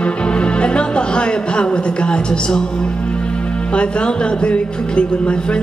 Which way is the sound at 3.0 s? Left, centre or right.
Left.